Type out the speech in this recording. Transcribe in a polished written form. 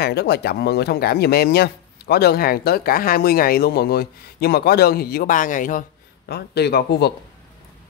Hàng rất là chậm, mọi người thông cảm giùm em nha. Có đơn hàng tới cả 20 ngày luôn mọi người, nhưng mà có đơn thì chỉ có 3 ngày thôi. Đó, tùy vào khu vực.